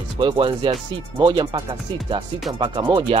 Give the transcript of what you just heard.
Kwa hiyo kuanzia 1 mpaka 6, 6 mpaka 1.